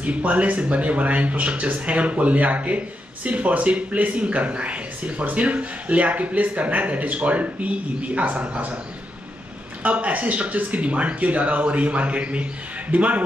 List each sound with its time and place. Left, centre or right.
0.0 s speech: right
9.8 s speech: right